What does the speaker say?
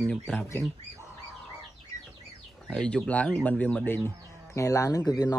ខ្ញុំប្រាប់អញ្ចឹងហើយយប់ឡើងបានវាមកដេកនេះថ្ងៃឡើងហ្នឹងគឺវា។